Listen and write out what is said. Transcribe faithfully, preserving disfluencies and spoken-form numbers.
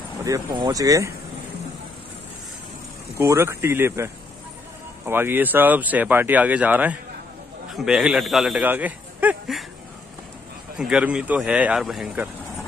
और ये पहुंच गए गोरख टीले पे। अब आगे ये सब सहपाठी आगे जा रहे हैं बैग लटका लटका के। गर्मी तो है यार भयंकर।